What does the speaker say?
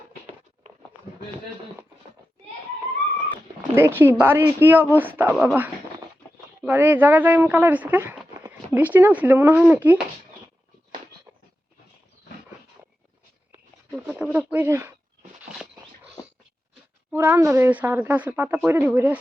দেখি বাড়ির কি অবস্থা। বাবা, বাড়ির জায়গায় জায়গায় কালার হয়েছে কে? বৃষ্টি নামছিল মনে হয় নাকি? পাতা পাতা পড়ে পুরো আন্ধার হয়ে গেছে, আর গাছের পাতা পড়ে দিব।